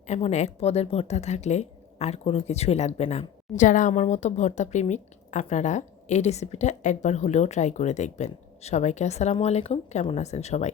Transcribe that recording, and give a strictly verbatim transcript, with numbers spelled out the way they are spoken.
এমন এক পদের ভর্তা থাকলে আর কোনো কিছুই লাগবে না। যারা আমার মতো ভর্তা প্রেমিক, আপনারা এই রেসিপিটা একবার হলেও ট্রাই করে দেখবেন। সবাইকে আসসালামু আলাইকুম, কেমন আছেন সবাই?